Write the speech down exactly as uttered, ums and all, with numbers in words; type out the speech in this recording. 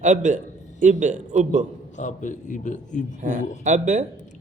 আব, ইব, উব। আব, ইব, ইব। হ্যাঁ, আব।